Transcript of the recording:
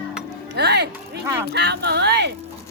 เฮ้ยวิ่งกินข้าวมาเฮ้ย